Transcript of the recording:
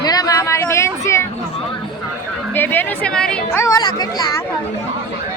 મેળામાં મારી બેન છે, બે બેનો છે મારી. ઓલા કેટલા.